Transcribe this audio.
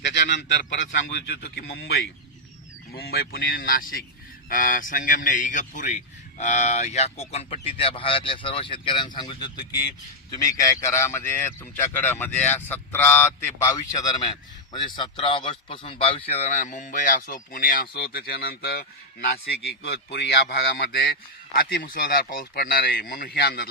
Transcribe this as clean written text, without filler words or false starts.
त्याच्यानंतर परत सांगू इच्छितो की मुंबई, पुणे, नाशिक, संगमनेर, इगतपुरी ह्या कोकणपट्टी त्या भागातल्या सर्व शेतकऱ्यांना सांगू इच्छितो की तुम्ही काय करा, म्हणजे तुमच्याकडं म्हणजे या 17 ते 22च्या दरम्यान, म्हणजे 17 ऑगस्टपासून 22च्या दरम्यान मुंबई असो, पुणे असो, त्याच्यानंतर नाशिक, इगतपुरी या भागामध्ये अतिमुसळधार पाऊस पडणार आहे, म्हणून हे अंदाज.